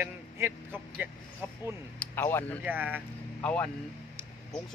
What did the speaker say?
เฮ็ดข้าวปุ้น เอาอัน น้ำยา เอาอันผง